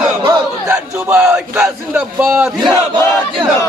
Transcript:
গুলজার যুব ঐক্য জিন্দাবাদ।